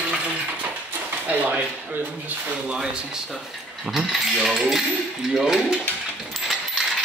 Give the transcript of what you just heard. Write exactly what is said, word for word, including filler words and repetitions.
I lied. I'm just full of lies and stuff. Mm-hmm. Yo, yo.